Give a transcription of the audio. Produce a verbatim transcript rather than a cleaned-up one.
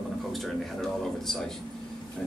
On a poster, and they had it all over the site. And